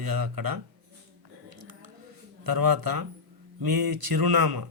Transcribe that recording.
కదా అక్కడ. తర్వాత మీ చిరునామా.